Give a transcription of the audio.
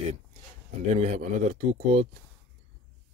In. And then we have another two coat.